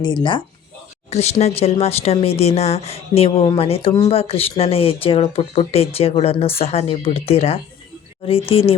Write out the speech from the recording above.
ಇಲ್ಲ. ಕೃಷ್ಣ ಜನ್ಮಾಷ್ಟಮಿ ದಿನ ನೀವು ಮನೆ ತುಂಬ ಕೃಷ್ಣನ ಹೆಜ್ಜೆಗಳು, ಪುಟ್ಟ ಪುಟ್ಟ ಹೆಜ್ಜೆಗಳನ್ನು ಸಹ ನೀವು ಬಿಡ್ತೀರಾ. ರೀತಿ ನೀವು.